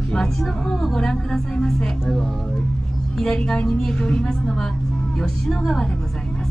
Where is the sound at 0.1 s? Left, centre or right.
Centre.